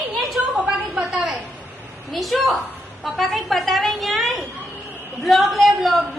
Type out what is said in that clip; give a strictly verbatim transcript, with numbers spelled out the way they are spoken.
અહીંયા જો, પપ્પા કંઈક બતાવે. મીશુ, પપ્પા કંઈક બતાવે અહીંયા. બ્લોગ લે, બ્લોગ.